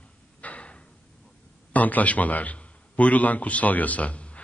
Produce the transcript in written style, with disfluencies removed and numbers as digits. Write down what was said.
Antlaşmalar, buyrulan kutsal yasa.